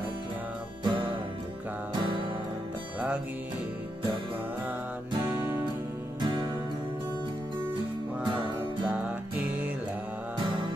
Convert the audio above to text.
Hangatnya pelukan tak lagi temani, telah hilang.